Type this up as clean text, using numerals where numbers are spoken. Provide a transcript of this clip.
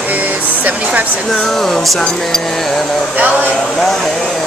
Is 75 cents. Knows I'm in over my head.